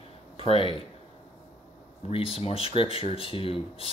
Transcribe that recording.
Pray. Read some more scripture to